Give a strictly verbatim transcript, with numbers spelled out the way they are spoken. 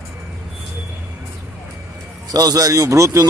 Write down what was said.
Só os velhinhos brutos.